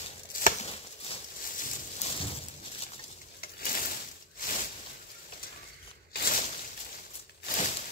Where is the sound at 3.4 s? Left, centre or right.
Left.